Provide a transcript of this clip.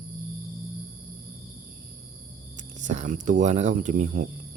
3 ตัวนะครับผมจะมี6